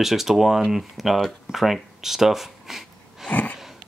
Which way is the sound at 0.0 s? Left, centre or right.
Centre.